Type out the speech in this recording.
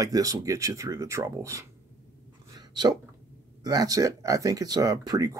Like this will get you through the troubles. So that's it. I think it's a pretty